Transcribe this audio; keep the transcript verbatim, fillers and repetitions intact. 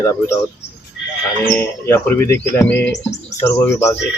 राबवित आहोत आणि यापूर्वी देखील आम्ही सर्व विभाग.